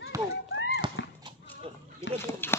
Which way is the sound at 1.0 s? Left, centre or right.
Left.